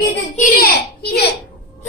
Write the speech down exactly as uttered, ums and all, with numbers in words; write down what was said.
Hile. Hile.